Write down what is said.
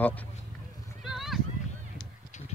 Up.